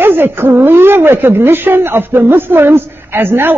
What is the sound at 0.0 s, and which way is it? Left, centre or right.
Speech, right.